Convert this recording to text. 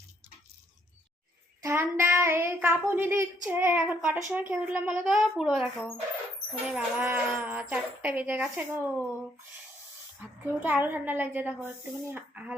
ঠান্ডা এই কাঁপুনি দিচ্ছে। এখন কটার সময় খেয়ে উঠলাম বলো তো? পুরো দেখো, ওরে বাবা, 4টে বেজে গেছে গো। ভাত খেয়ে উঠে আরো ঠান্ডা লাগছে। দেখো একটুখানি।